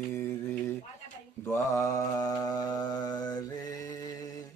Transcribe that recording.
द्वारे।